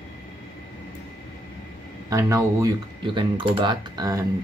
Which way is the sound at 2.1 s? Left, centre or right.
Centre.